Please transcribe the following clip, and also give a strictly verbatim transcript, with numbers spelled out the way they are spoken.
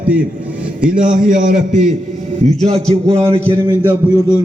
Rabbi, İlahi Ya Rabbi, Yüce Hakim Kur'an-ı Kerim'inde buyurduğun.